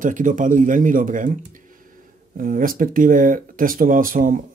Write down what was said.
Baterky dopadli veľmi dobre. Respektíve testoval som.